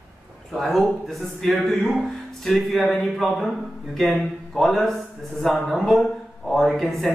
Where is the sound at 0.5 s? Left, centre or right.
Centre.